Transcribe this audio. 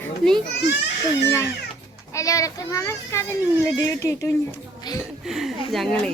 എല്ലാവർക്കും നമസ്കാരം. നിങ്ങളുടെ ഡ്യൂട്ടി. ഞങ്ങളെ.